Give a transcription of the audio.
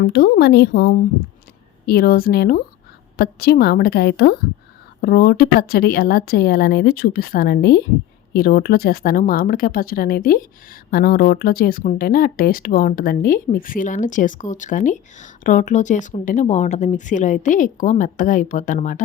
To money home. ఈరోజు నేను పచ్చి మామిడికాయతో రోటి పచ్చడి ఎలా చేయాలనేది చూపిస్తానండి. ఈ రోట్లో చేస్తాను. మామిడికాయ పచ్చడి అనేది మనం రోట్లో చేసుకుంటేనే ఆ టేస్ట్ బాగుంటుందండి. మిక్సీలో అయినా చేసుకోవచ్చు, కానీ రోట్లో చేసుకుంటేనే బాగుంటుంది. మిక్సీలో అయితే ఎక్కువ మెత్తగా అయిపోద్ది అనమాట.